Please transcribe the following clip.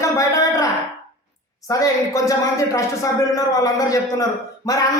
బయట పెట్టరా. సరే, కొంచెం మంది ట్రస్ట్ సభ్యులు ఉన్నారు, వాళ్ళందరూ చెప్తున్నారు. మరి.